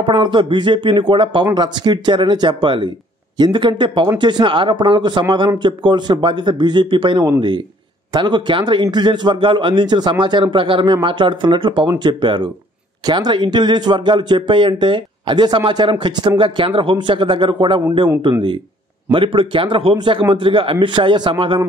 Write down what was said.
ఆరోపణలతో బీజేపీని కూడా పవన్ రచ్చకీడ్చారనే చెప్పాలి. ఎందుకంటే పవన్ చేసిన ఆరోపణలకు సమాధానం చెప్పుకోవాల్సిన బాధ్యత బీజేపీ పైన ఉంది. తనకు కేంద్ర ఇంటెలిజెన్స్ వర్గాలు అందించిన సమాచారం ప్రకారమే మాట్లాడుతున్నట్లు పవన్ చెప్పారు. కేంద్ర ఇంటెలిజెన్స్ వర్గాలు చెప్పాయంటే అదే సమాచారం ఖచ్చితంగా కేంద్ర హోంశాఖ దగ్గర కూడా ఉండే ఉంటుంది. మరిప్పుడు కేంద్ర హోంశాఖ మంత్రిగా అమిత్ షాయే సమాధానం.